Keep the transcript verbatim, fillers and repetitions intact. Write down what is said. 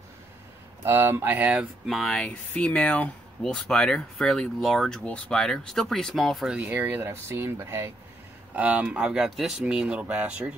Um, I have my female wolf spider, fairly large wolf spider. Still pretty small for the area that I've seen, but hey. Um, I've got this mean little bastard.